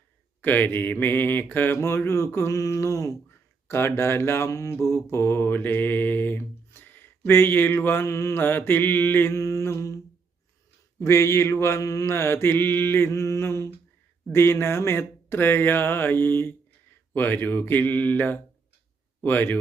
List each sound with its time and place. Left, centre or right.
0.4 s mantra: left
3.7 s mantra: left
8.0 s mantra: left
8.4 s mantra: left
9.3 s mantra: left
11.0 s mantra: left
17.2 s speech: left